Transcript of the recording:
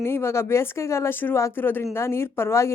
ಇವಾಗ ಬೇಸಿಗೆಗಾಲ ಶುರು ಆಗ್ತಿರೋದ್ರಿಂದ ನೀರು ಪರವಾಗಿಲ್ಲ.